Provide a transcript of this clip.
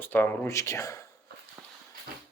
Поставимо ручки.